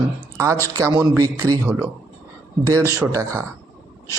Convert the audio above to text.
আজ কেমন বিক্রি হলো? 150 টাকা।